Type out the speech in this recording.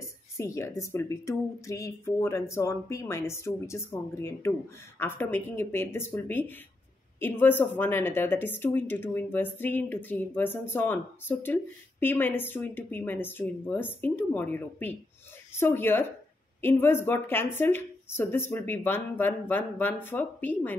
See here, this will be 2, 3, 4 and so on, p minus 2, which is congruent to. After making a pair, this will be inverse of one another, that is 2 into 2 inverse, 3 into 3 inverse and so on. So till p minus 2 into p minus 2 inverse into modulo p. So here inverse got cancelled. So this will be 1, 1, 1, 1 for p minus.